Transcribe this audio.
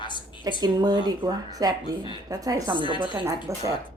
จะกินมือดีกว่า แซ่บดี ถ้าใช้ส้อมก็บ่ถนัด บ่แซ่บ